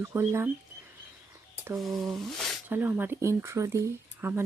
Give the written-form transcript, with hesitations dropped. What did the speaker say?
করলাম। তো চলো আমার ইন্ট্রো দিই। আমার।